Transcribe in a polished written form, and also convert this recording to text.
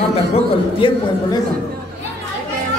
Tampoco el tiempo es el problema.